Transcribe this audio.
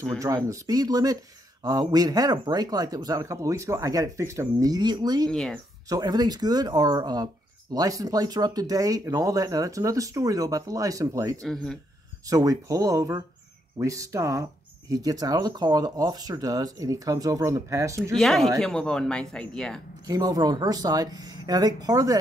We're driving the speed limit. We had had a brake light that was out a couple of weeks ago. I got it fixed immediately. Yes. So everything's good. Our license plates are up to date and all that. Now, that's another story, though, about the license plates. So we pull over. We stop. He gets out of the car, the officer does, and he comes over on the passenger side. Yeah, he came over on my side, yeah. Came over on her side. And I think part of that